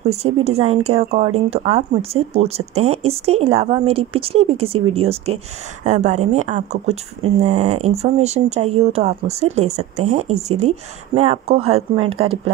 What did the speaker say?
किसी भी डिज़ाइन के अकॉर्डिंग, तो आप मुझसे पूछ सकते हैं। इसके अलावा मेरी पिछली भी किसी वीडियोस के बारे में आपको कुछ इन्फॉर्मेशन चाहिए हो तो आप मुझसे ले सकते हैं इजीली। मैं आपको हर कमेंट का रिप्लाई।